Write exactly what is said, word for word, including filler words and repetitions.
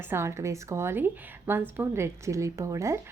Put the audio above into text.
Salt వేసుకోవాలి. One spoon red chilli powder.